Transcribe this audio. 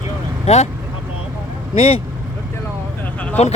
ฮะ นี่ รถจะรอ คน